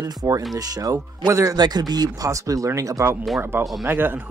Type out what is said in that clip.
For in this show, whether that could be possibly learning about more about Omega and who